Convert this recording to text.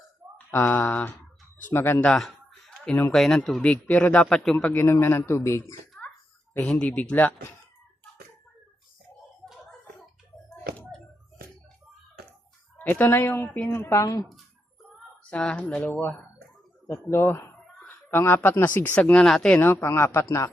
Mas maganda inom kayo ng tubig. Pero dapat yung pag-inom nyo ng tubig ay hindi bigla. Ito na yung pinpang sa dalawa, tatlo, pang-apat na sigsag na natin, no? Pang-apat na.